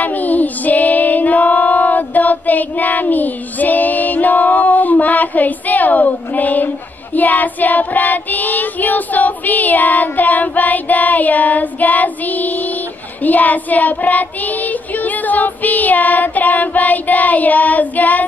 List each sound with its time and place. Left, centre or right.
0.0 s child singing: left